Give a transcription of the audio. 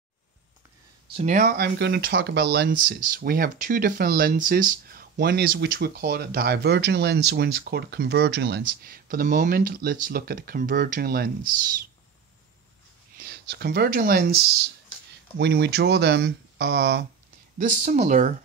So now I'm going to talk about lenses. We have two different lenses. One is which we call a diverging lens, one is called a converging lens. For the moment, let's look at the converging lens. So converging lens, when we draw them, they're similar.